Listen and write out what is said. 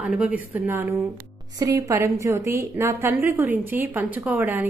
అనుభవిస్తున్నాను. శ్రీ పరంజ్యోతి నా తండ్రి గురించి పంచుకోవడానికి.